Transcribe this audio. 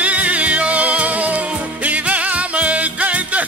Y déjame que te